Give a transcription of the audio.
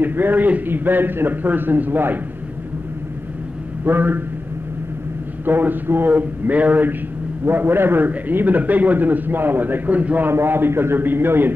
The various events in a person's life. Birth, going to school, marriage, whatever, even the big ones and the small ones. I couldn't draw them all because there'd be millions.